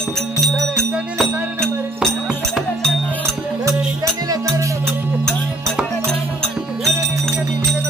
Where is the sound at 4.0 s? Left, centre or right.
Right.